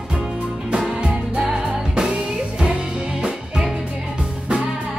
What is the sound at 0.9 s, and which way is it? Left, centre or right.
Music, right.